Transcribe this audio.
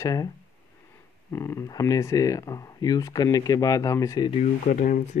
अच्छा है। हमने इसे यूज़ करने के बाद हम इसे रिव्यू कर रहे हैं।